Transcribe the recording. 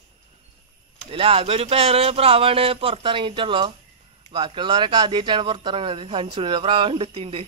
ഇതിലാകെ ഒരു പേര് പ്രാവാണ് പുറത്തിറങ്ങിയിട്ടുള്ളൂ. ബാക്കിയുള്ളവരൊക്കെ ആദ്യമായിട്ടാണ് പുറത്തിറങ്ങുന്നത്. ഹൻസുണിയുടെ പ്രാവ് കണ്ടെത്തിയിട്ടുണ്ട്.